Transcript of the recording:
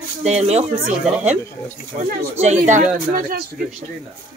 داير 150 درهم. جاي.